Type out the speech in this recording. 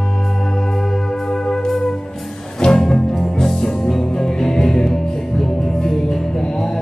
Sono io che gonfio.